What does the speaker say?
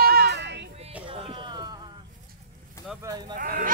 No, pero hay una cara.